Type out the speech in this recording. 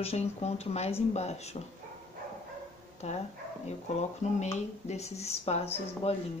Eu já encontro mais embaixo, ó, tá? Aí eu coloco no meio desses espaços as bolinhas.